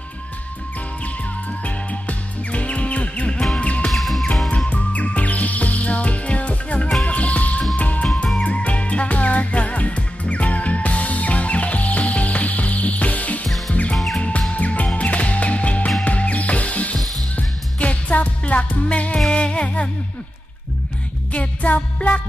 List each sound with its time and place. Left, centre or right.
1.6 s music: left
3.9 s music: centre
4.7 s music: left
19.1 s music: left
21.3 s music: left